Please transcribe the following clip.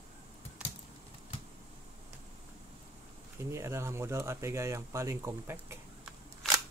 Ini adalah model Apega yang paling compact.